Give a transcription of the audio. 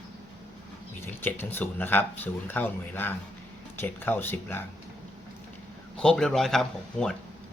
มีทั้ง 7 ทั้ง 0 นะครับ 0 เข้าหน่วยล่าง 7 เข้า 10 ล่าง ครบเรียบร้อยครับ 6 งวด